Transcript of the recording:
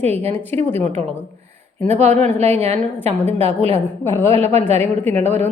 ചെയ്യിക്കാൻ ഇച്ചിരി ബുദ്ധിമുട്ടുള്ളത്. ഇന്നിപ്പോൾ അവന് മനസ്സിലായി ഞാൻ ചമ്മന്തി ഉണ്ടാക്കൂലെന്ന്, വെറുതെ വല്ല പഞ്ചസാരയും കൂടി തിന്നേണ്ട വരും.